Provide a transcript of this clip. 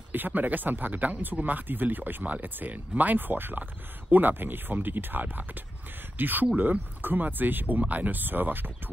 Ich habe mir da gestern ein paar Gedanken zu gemacht, die will ich euch mal erzählen. Mein Vorschlag, unabhängig vom Digitalpakt. Die Schule kümmert sich um eine Serverstruktur.